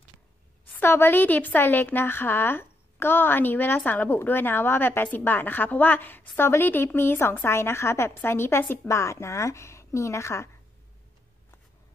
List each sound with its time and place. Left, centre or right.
0.7 s a woman's voice: left